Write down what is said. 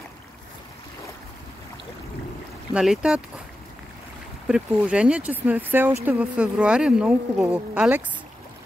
Нали, татко? При положение, че сме все още във февруари, е много хубаво. Алекс?